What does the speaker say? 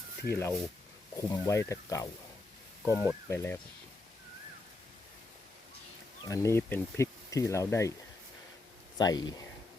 ที่เราคุมไว้แต่เก่า ก็หมดไปแล้ว อันนี้เป็นพริกที่เราได้ ใส่